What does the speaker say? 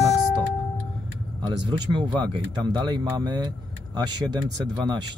Znak stop. Ale zwróćmy uwagę, i tam dalej mamy A7C12.